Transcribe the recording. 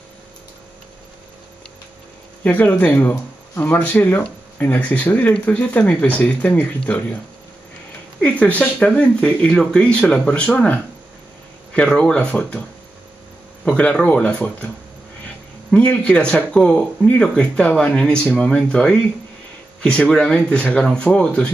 Y acá lo tengo, a Marcelo en acceso directo. Ya está en mi PC, está en mi escritorio. Esto exactamente es lo que hizo la persona que robó la foto. Porque la robó la foto. Ni el que la sacó, ni los que estaban en ese momento ahí, que seguramente sacaron fotos.